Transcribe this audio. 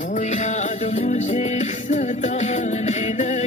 याद मुझे सताने।